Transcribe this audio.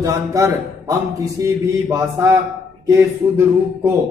जानकर हम किसी भी भाषा के शुद्ध रूप को।